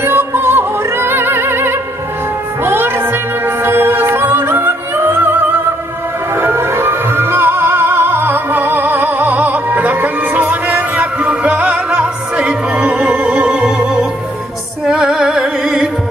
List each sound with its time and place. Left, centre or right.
0.0 s music: right
14.9 s music: centre